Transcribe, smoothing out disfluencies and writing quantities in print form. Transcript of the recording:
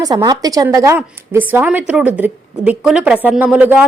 సమాప్తి చెందగా విశ్వామిత్రుడు దిక్కులు ప్రసన్నములుగా.